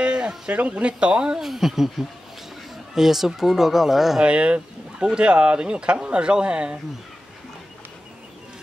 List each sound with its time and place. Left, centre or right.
0.0 s a sound: right
0.5 s speech: right
1.4 s speech: centre
4.2 s speech: right